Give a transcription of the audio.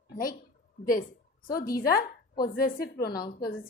Like this. So these are possessive pronouns.